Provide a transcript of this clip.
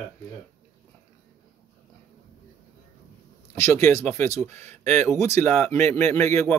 Showcase bafethu, ukuthi la meke.